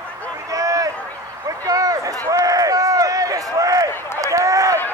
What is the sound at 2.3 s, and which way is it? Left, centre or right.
Run, right.